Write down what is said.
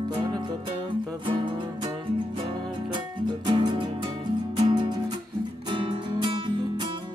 (no speech)